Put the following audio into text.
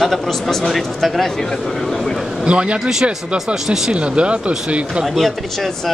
Надо просто посмотреть фотографии, которые были. Но они отличаются достаточно сильно, да? То есть, и как они бы отличаются.